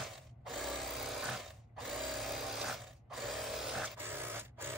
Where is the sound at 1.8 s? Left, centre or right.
Centre.